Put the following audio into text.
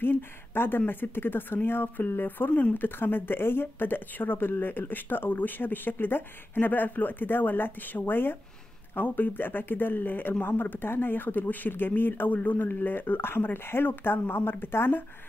بعد ما سبت كده الصينية في الفرن لمدة 5 دقايق بدات تشرب القشطه أو الوشها بالشكل ده. هنا بقى في الوقت ده ولعت الشوايه اهو، بيبدا بقى كده المعمر بتاعنا ياخد الوش الجميل أو اللون الأحمر الحلو بتاع المعمر بتاعنا.